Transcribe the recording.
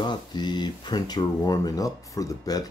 Got the printer warming up for the bed.